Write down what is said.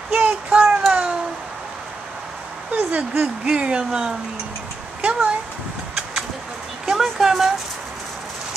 Yay, Karma! Who's a good girl, Mommy? Come on. Come on, Karma.